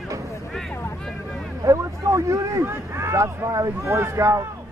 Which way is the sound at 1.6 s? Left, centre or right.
Right.